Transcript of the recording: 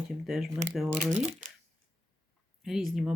Потім теж метеорит. Різні.